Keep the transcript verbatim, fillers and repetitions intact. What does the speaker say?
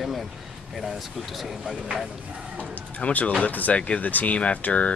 And, and uh, it's good to see him back in the lineup. How much of a lift does that give the team after?